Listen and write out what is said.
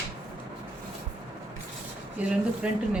இதில் வந்து ஃப்ரண்ட்.